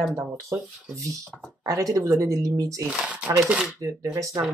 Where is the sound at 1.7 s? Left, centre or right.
Right.